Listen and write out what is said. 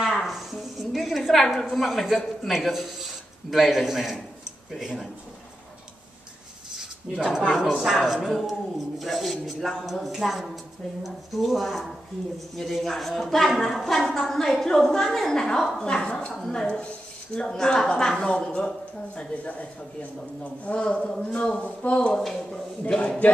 Kơ krah kơ mă anai kơ, anai kơ. Blai leh anai. Kơ ih anai. Ñu čang ba sa ñu, ñu brơi ung ñu lăng. Lăng, brơi ngă dua, kiêm. Ñu dê ngă, ban anai, ban tăp anai tlôm mă anai, anai hŏ, ban hŏ, tăp anai. Lŏ ngă dua dŏ ban. Mnông kơ. Anai dê dŏ, thâo kiăng dŏ mnông. Dŏ mnông kơ pô anai, dŏ.